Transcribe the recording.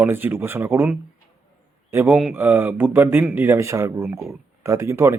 গণেশজির উপাসনা করুন এবং বুধবার দিন নিরামিষ আহার গ্রহণ করুন, তাতে কিন্তু অনেক।